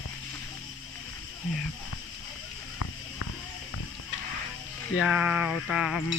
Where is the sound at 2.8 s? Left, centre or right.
Left.